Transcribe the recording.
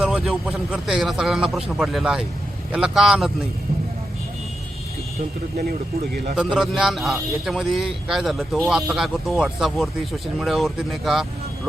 सर्व जे उपोषण करते ना, सगळ्यांना प्रश्न पडलेला आहे, याला का आणत नाही? तंत्रज्ञान एवढं पुढे गेलं. तंत्रज्ञान याच्यामध्ये काय झालं, तो आता काय करतो, व्हॉट्सअपवरती, सोशल मीडियावरती नाही का.